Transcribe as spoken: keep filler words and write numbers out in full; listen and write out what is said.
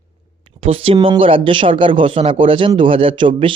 পশ্চিমবঙ্গ রাজ্য সরকার ঘোষণা করেছেন দু হাজার চব্বিশ।